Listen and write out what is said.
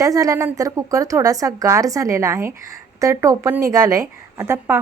झाल्यानंतर कुकर थोडासा गार झालेला आहे, तर टोपण निघालं आहे. आता.